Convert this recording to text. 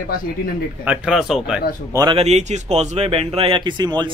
पास 1800 का है। 1800 का है। और अगर यही चीज कॉजवे, बांद्रा या किसी मॉल।